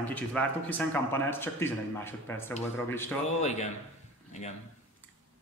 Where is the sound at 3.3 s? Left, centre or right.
Centre.